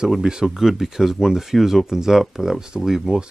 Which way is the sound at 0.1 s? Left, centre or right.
Centre.